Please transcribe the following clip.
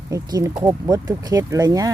ให้กินครบเบิดทุกเข็ดละย่า